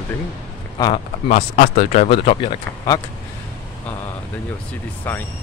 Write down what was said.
Must ask the driver to drop you at the car park. Then you'll see this sign.